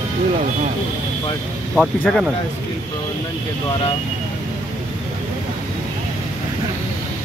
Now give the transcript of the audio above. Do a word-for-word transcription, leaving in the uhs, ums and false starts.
और पीछे करना। स्टील प्रबंधन के द्वारा।